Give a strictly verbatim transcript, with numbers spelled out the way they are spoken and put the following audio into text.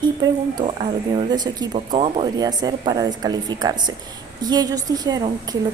Y preguntó a los miembros de su equipo cómo podría hacer para descalificarse. Y ellos dijeron que lo